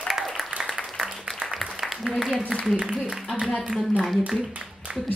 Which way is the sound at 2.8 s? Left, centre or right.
Right.